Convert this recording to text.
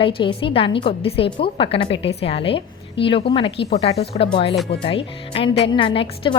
చేసి దాన్ని కొద్దిసేపు పక్కన పెట్టేసేయాలి. ఈలోపు మనకి పొటాటోస్ కూడా బాయిల్ అయిపోతాయి. And then next.